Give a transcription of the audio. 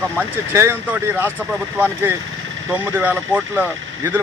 ఒక మంచి ధ్యేయంతో రాష్ట్ర ప్రభుత్వానికి 9,000 కోట్ల నిధులు.